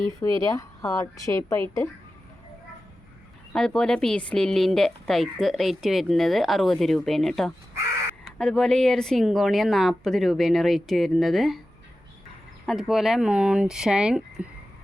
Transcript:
Leaf വരിക heart ഷേപ്പായിട്ട്. അതുപോലെ piece ലില്ലിന്റെ തൈക്ക് rate വരുന്നത് 60 രൂപയാണ് കേട്ടോ. അതുപോലെ ഈ ഒരു സിങ്കോണിയം 40 രൂപയാണ് റേറ്റ് വരുന്നത്. അതുപോലെ മൂൺഷൈൻ.